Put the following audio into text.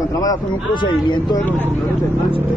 Encontramos con un procedimiento de los señores de tránsito.